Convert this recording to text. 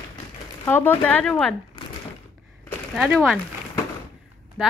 How about the other one? The other one. The